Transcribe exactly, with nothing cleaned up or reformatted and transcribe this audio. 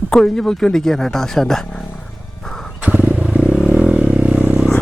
കൊഴിഞ്ഞു പോയിക്കൊണ്ടിരിക്കുകയാണ് കേട്ടോ ആശാന്റെ.